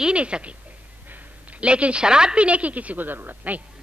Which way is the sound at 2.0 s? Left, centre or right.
Centre.